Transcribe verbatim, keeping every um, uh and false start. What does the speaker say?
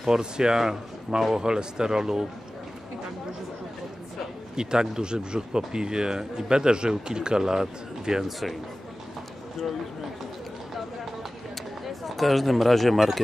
Porcja, mało cholesterolu i tak duży brzuch po piwie i będę żył kilka lat więcej. W każdym razie market.